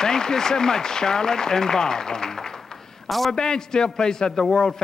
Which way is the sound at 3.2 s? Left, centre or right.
Left.